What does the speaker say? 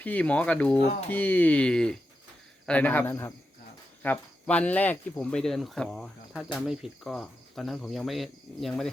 พี่หมอกระดูกพี่อะไรนะครับ ประมาณนั้นครับ ครับ วันแรกที่ผมไปเดินขอ ถ้าจำไม่ผิดก็ ตอนนั้นผมยังไม่ได้